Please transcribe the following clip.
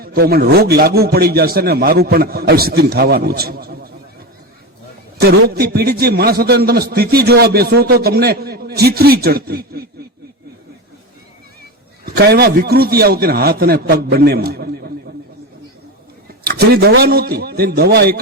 તો મને રોગ લાગુ પડી જશે ને મારું પણ આવી સ્થિતિ થવાનું છે. તે રોગથી પીડિત જે માણસ હતો એને તમે સ્થિતિ જોવા બેસો તો તમને ચિત્રી ચડતી, કાંઈ એમાં વિકૃતિ આવતી ને હાથ અને પગ બંનેમાં. તેની દવા નહોતી, તેની દવા એક.